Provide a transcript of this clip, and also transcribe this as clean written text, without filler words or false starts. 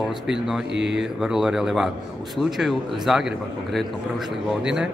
Ozbiljno i vrlo relevantno. U slučaju Zagreba konkretno prošle godine.